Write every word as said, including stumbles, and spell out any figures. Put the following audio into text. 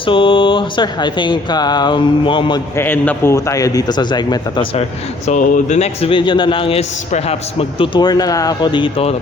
So, sir, I think um, mukhang mag-end na po tayo dito sa segment na to, sir. So, the next video na lang is perhaps magtutour na lang ako dito.